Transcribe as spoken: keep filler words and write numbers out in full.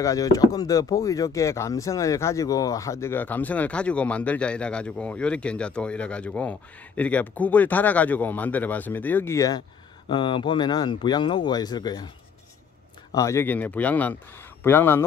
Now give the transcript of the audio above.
가지고 조금 더 보기 좋게 감성을 가지고 감성을 가지고 만들자 이래 가지고 요렇게 이제 또 이래 가지고 이렇게 굽을 달아 가지고 만들어 봤습니다. 여기에 어 보면은 부양로고가 있을 거예요. 아, 여기 있네. 부양란 부양란.